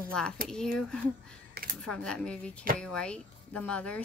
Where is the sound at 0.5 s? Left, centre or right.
Centre.